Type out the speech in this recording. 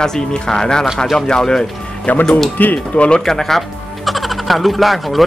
RC มีขายนะราคาย่อมเยาเลย เดี๋ยวมาดูที่ตัวรถกันนะครับ รูปร่างของรถ